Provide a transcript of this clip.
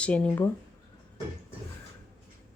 নিব।